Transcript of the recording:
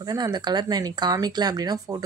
நான் அந்த கலர் நான் இன்றைக்கி காமிக்கல அப்படின்னா ஃபோட்டோ.